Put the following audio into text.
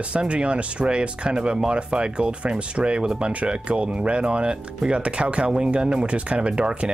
The Sanjian Astray, it's kind of a modified gold frame Astray with a bunch of gold and red on it. We got the Cao Cao Wing Gundam, which is kind of a dark and